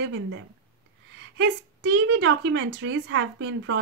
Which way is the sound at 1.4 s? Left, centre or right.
Right.